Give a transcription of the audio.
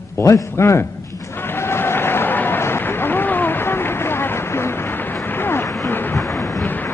Refrain. Oh, quantu grazie. Grazie.